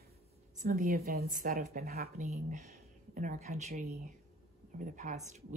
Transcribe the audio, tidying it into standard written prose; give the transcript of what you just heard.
Some of the events that have been happening in our country over the past